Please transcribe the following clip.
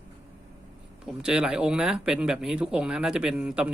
ผมเจอหลายองค์นะ เป็นแบบนี้ทุกองค์นะ น่าจะเป็นตำหนิ